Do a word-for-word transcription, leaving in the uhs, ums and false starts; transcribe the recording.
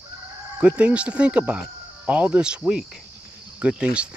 Good things to think about all this week. Good things to